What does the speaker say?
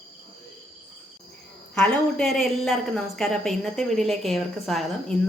Hello കൂട്ടുകാരെ, എല്ലാവർക്കും നമസ്കാരം. അപ്പോൾ ഇന്നത്തെ വീഡിയോയിലേക്ക് ഏവർക്കും സ്വാഗതം. ഇന്ന്